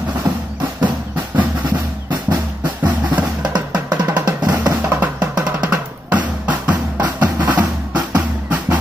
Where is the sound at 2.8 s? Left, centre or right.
Right.